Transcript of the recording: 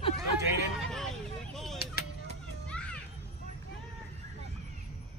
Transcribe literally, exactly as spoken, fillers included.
Go, Jaden.